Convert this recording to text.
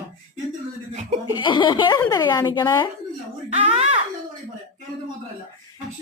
എന്തൊരു കാണിക്കണേ? കേരളത്തിൽ മാത്രമല്ല. പക്ഷേ.